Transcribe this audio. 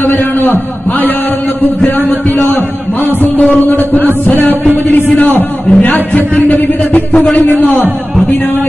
വരാണ്. ബായാർ എന്ന കുഗ്രാമത്തിലോ മാസം തോറും നടക്കുന്ന സ്വലാത്ത് മജ്ലിസിനോ രാജ്യത്തിന്റെ വിവിധ ദിക്കുകളിൽ നിന്ന്